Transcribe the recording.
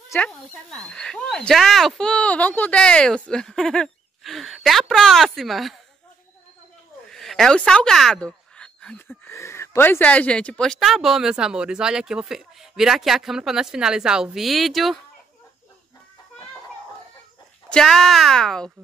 Tchau. Tchau, Fu, vão com Deus. Até a próxima. É o salgado. Pois é, gente. Pois tá bom, meus amores. Olha aqui, eu vou virar aqui a câmera pra nós finalizar o vídeo. Tchau!